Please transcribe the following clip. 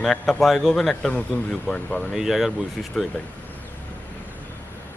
একটা পা এগোবেন, একটা নতুন ভিউ পয়েন্ট পাবেন। এই জায়গার বৈশিষ্ট্য এটাই।